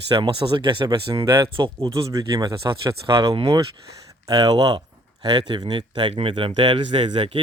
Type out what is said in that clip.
Isə Masazır qəsəbəsində çox ucuz bir qiymətə satışa çıxarılmış əla həyət evini təqdim edirəm. Dəyərli izləyicilər, qeyd